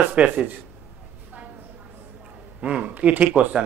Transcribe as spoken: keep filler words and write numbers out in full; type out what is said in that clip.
Species. हम्म ये ठीक question.